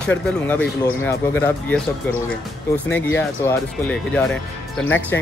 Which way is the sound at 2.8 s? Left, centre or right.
Centre.